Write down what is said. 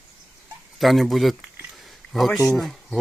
Таня буде Овощной.